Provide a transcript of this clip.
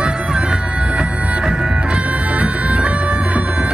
(no speech)